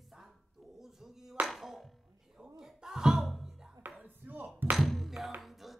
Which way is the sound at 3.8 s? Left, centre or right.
Right.